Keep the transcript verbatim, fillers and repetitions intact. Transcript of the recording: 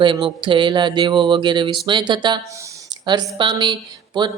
ભયમુક્ત થયેલા દેવો વગેરે વિસ્મય તથા હર્ષ પામી પોત.